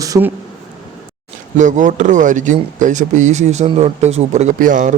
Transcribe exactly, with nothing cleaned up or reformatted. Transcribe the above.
ലഗോട്ടറും ആയിരിക്കും ഗൈസ്. അപ്പോൾ ഈ സീസൺ തൊട്ട് സൂപ്പർ കപ്പിൽ ആറ്.